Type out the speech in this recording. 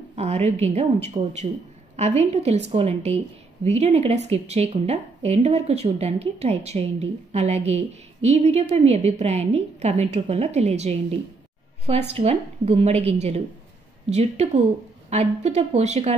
ఆరోగ్యంగా ఉంచుకోవచ్చు. అవేంటో తెలుసుకోవాలంటే వీడియోని ఎక్కడ స్కిప్ చేయకుండా ఎండ్ వరకు చూడడానికి ట్రై చేయండి. అలాగే ఈ వీడియోపై మీ అభిప్రాయాన్ని కమెంట్ రూపంలో తెలియజేయండి. ఫస్ట్ వన్, గుమ్మడి గింజలు. జుట్టుకు అద్భుత పోషకాలు.